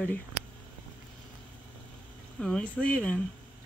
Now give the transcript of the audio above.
Oh, he's leaving.